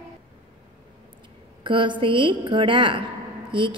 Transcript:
घ से घड़ा। ये।